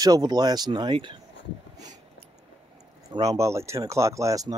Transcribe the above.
Shoveled last night, around about like 10 o'clock last night.